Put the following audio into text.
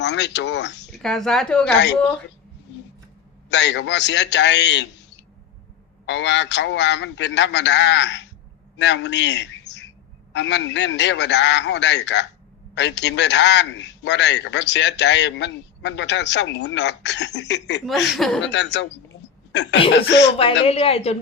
วงในโจ ค่ะ สาธุค่ะปู่ ได้ก็บ่เสียใจ เพราะว่าเขาว่ามันเป็นธรรมดา แนวมื้อนี้ มันแม่นเทวดา เฮาได้ก็ไปกินไปทาน บ่ได้ก็บ่เสียใจ มันบ่ทันเซาหมุนดอก บ่ทันเซาหมุน สู้ไปเรื่อยๆ จน